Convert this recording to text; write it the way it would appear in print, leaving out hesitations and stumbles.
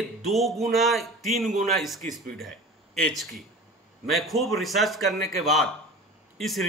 2 गुना 3 गुना इसकी स्पीड है एज की। मैं खूब रिसर्च करने के बाद इस।